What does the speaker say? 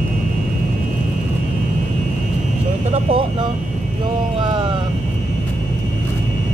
So ito na po, no, yung